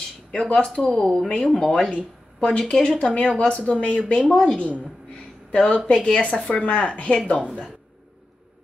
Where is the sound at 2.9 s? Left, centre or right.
Left.